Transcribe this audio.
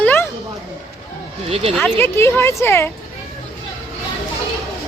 আজকে কি হয়েছে?